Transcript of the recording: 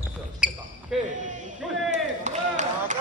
오케이.